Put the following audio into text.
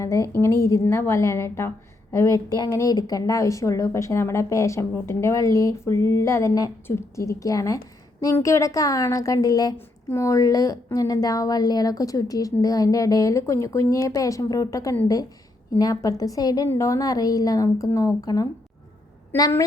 അത് ഇങ്ങനെ ഇരുന്ന പോലെയാണ് കേട്ടോ. അത് വെട്ടി അങ്ങനെ എടുക്കേണ്ട ആവശ്യമുള്ളൂ. പക്ഷേ നമ്മുടെ പേഷൻ ഫ്രൂട്ടിന്റെ വള്ളി ഫുള്ള് അതന്നെ ചുറ്റിയിരിക്കുകയാണ്. നിങ്ങൾക്കിവിടെ കാണാൻ കണ്ടില്ലേ, മുകളിൽ ഇങ്ങനെ ഇതാ വള്ളികളൊക്കെ ചുറ്റിയിട്ടുണ്ട്. അതിന്റെ ഇടയിൽ കുഞ്ഞു കുഞ്ഞു പേഷൻ ഫ്രൂട്ടൊക്കെ ഉണ്ട്. പിന്നെ അപ്പുറത്തെ സൈഡ് ഉണ്ടോയെന്ന് അറിയില്ല, നമുക്ക് നോക്കണം. നമ്മൾ.